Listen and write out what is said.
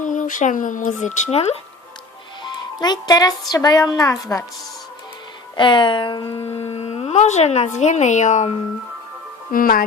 Geniuszem muzycznym. No i teraz trzeba ją nazwać. Może nazwiemy ją.